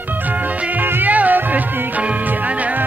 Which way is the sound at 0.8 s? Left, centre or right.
Right.